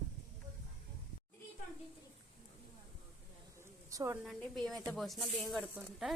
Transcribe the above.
చూడండి, బియ్యం అయితే పోసిన, బియ్యం కడుక్కుంటా.